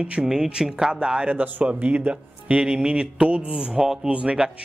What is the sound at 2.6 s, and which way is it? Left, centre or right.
Speech, right.